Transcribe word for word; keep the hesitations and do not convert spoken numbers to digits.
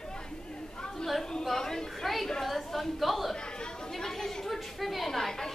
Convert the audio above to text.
It's a letter from Barbara and Craig about their son Gollum. It's an invitation to a trivia night. I